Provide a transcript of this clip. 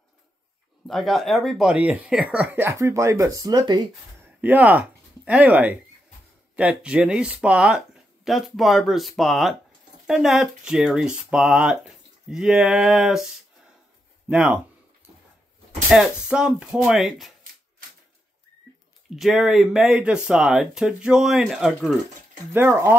I got everybody in here. Everybody but Slippy. Yeah. Anyway, that's Ginny's spot. That's Barbara's spot. And that's Jerry's spot. Yes. Now, at some point, Jerry may decide to join a group. They're